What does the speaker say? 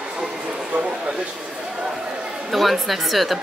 The ones next to it, the